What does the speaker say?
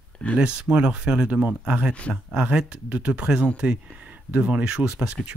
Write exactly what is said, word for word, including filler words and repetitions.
Laisse-moi leur faire les demandes. Arrête là. Arrête de te présenter devant les choses parce que tu